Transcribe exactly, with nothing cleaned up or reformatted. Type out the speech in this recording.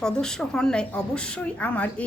সদস্য হন নাই, অবশ্যই আমার এই।